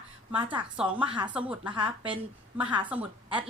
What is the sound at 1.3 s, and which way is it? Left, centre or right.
A woman's voice, centre.